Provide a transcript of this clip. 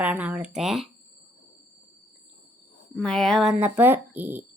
ആണ് അവിടുത്തെ. മഴ വന്നപ്പോൾ ഈ.